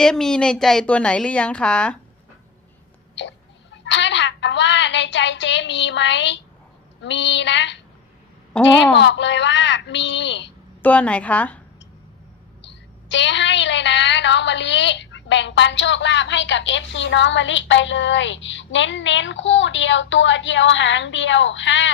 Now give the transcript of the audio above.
มีในใจตัวไหนหรือยังคะ ถ้าถามว่าในใจเจ๊มีไหม มีนะ อ๋อ เจ๊บอกเลยว่ามี ตัวไหนคะ เจ๊ให้เลยนะ น้องมะลิ แบ่งปันโชคลาภให้กับ FC น้องมะลิไปเลย เน้นเน้นๆคู่เดียวตัวเดียวหางเดียว